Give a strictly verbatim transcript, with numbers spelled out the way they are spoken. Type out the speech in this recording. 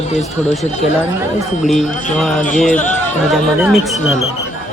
तेच थोडंसं केलं आणि फुगडी किंवा जे ह्याच्यामध्ये मिक्स झालं.